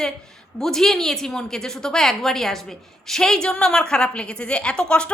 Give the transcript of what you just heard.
বুঝিয়ে নিয়েছি মনকে যে সুতপা একবারই আসবে, সেই জন্য আমার খারাপ লেগেছে যে এত কষ্ট।